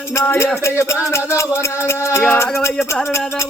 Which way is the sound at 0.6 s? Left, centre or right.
Left.